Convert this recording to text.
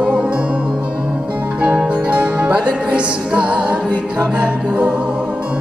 By the grace of God we come and go.